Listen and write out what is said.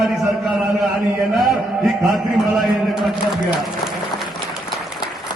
सरकार आलं आणि येणार, ही खात्री मला येणे लक्षात घ्या.